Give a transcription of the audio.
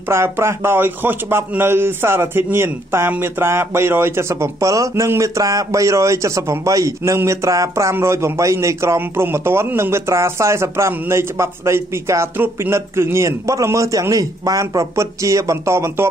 ប្រើប្រាស់ដោយខុសច្បាប់នៅសារធាតុញៀនតាមមាត្រា377និងមាត្រា378និងមាត្រា508នៃក្រមព្រហ្មទណ្ឌនិងមាត្រា45នៃច្បាប់ស្តីពីការត្រួតពិនិត្យគ្រឿងញៀន។ បទល្មើសទាំងនេះបានប្រព្រឹត្តជាបន្តបន្ទាប់។